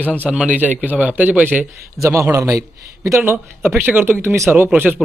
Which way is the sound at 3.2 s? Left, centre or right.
Right.